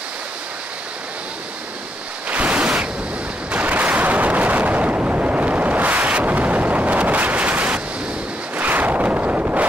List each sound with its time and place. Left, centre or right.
2.2 s a sound: right
3.5 s artillery fire: right
8.5 s wind noise: right